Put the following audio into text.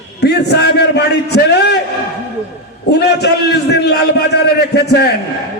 পীর সাহেবের বাড়ির ছেলে 39 দিন লালবাজারে রেখেছেন।